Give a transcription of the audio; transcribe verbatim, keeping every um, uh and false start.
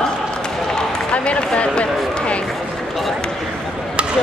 I made a bet with Hank.